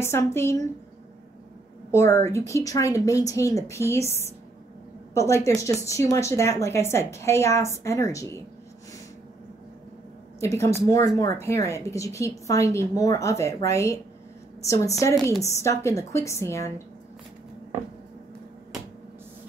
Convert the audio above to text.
Something, or you keep trying to maintain the peace, but like there's just too much of that, like I said, chaos energy. It becomes more and more apparent because you keep finding more of it, right? So instead of being stuck in the quicksand,